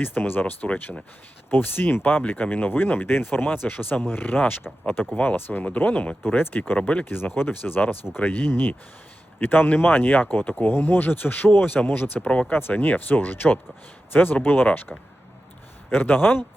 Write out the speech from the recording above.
Зараз Туреччини. По всім паблікам і новинам йде інформація, що саме Рашка атакувала своїми дронами турецький корабель, який знаходився зараз в Україні. І там нема ніякого такого, може, це щось, а може, це провокація. Ні, все вже чітко. Це зробила Рашка. Ердоган.